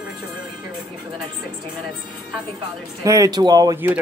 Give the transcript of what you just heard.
Rich Aurilia here with you for the next 60 minutes. Happy Father's Day. Hey to all of you.